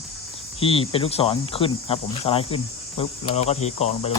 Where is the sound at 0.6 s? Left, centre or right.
Centre.